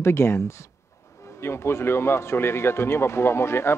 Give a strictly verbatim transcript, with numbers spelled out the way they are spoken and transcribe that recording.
Begins. Si on pose le homard sur les rigatoni, on va pouvoir manger un.